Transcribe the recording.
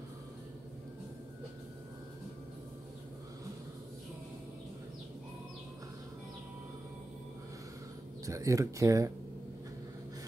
자, 이렇게.